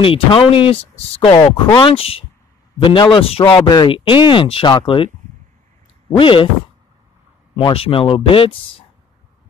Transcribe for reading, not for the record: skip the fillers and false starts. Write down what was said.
Tony's Skull Crunch, vanilla, strawberry, and chocolate with marshmallow bits.